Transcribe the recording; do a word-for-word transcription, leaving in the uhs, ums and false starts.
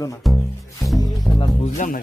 না। শালা বুঝলাম না।